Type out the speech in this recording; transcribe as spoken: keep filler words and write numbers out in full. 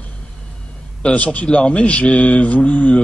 À la sortie de l'armée, j'ai voulu.